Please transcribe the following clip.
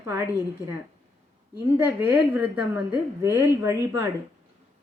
பாடியிருக்கிறார். இந்த வேல் விருத்தம் வேல் வழிபாடு.